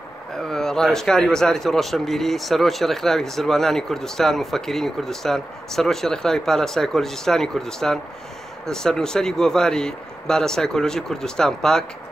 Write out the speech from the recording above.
ڕاوێژکاری وەزارەتی ڕۆشنبیری، سەرۆکی ڕێکخراوی هزروانانی کوردستان، موفەکرینی کوردستان، سەرۆکی ڕێکخراوی پاراسایکۆلۆژیستانی کوردستان، سەرنووسەری گۆڤاری باراسایکۆلۆژی کوردستان پاک.